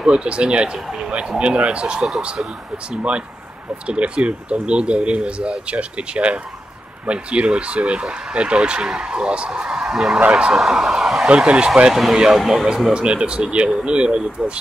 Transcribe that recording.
Какое-то занятие, понимаете? Мне нравится что-то сходить, подснимать, пофотографировать, потом долгое время за чашкой чая монтировать все это. Это очень классно. Мне нравится это. Только лишь поэтому я, возможно, это все делаю. Ну и ради творчества.